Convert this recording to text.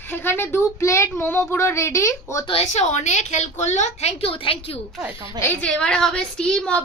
এখানে দু প্লেট মোমো পুরো রেডি। ও তো এসে অনেক হেল্প করলো, thank you, thank you. এই যে এবারে হবে স্টিম।